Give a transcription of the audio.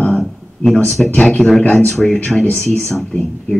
You know, spectacular guidance where you're trying to see something.